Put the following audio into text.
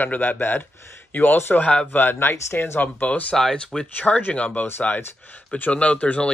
Under that bed. You also have nightstands on both sides with charging on both sides, but you'll note there's only